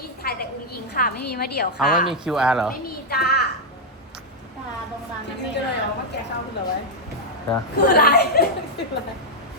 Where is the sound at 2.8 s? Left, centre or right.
Left.